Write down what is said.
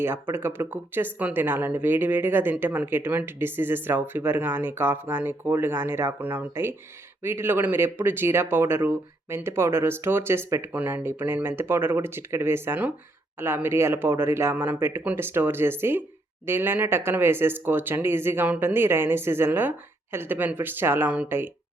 అప్పటికప్పుడు కుక్ చేసుకొని తినాలండి. వేడి వేడిగా తింటే మనకి ఎటువంటి డిసీజెస్ రావు. ఫీవర్ కానీ, కాఫ్ కానీ, కోల్డ్ కానీ రాకుండా ఉంటాయి. వీటిలో కూడా మీరు ఎప్పుడు జీరా పౌడరు, మెంతి పౌడరు స్టోర్ చేసి పెట్టుకోండి. ఇప్పుడు నేను మెంతి పౌడర్ కూడా చిటికెడు వేసాను. అలా మిరియాల పౌడర్ ఇలా మనం పెట్టుకుంటే స్టోర్ చేసి దేనిలైనా టక్కన వేసేసుకోవచ్చు అండి. ఈజీగా ఉంటుంది. ఈ రైనీ సీజన్లో హెల్త్ బెనిఫిట్స్ చాలా ఉంటాయి.